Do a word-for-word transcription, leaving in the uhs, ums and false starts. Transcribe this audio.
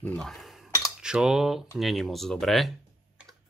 No, čo není moc dobré.